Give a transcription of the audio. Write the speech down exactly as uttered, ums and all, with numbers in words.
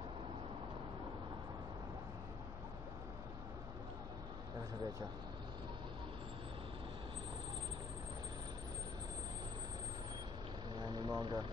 Także wiecie. Ja nie mogę.